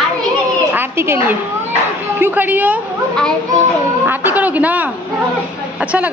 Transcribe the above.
आरती के लिए। क्यों खड़ी हो? आरती करोगी ना? अच्छा लग।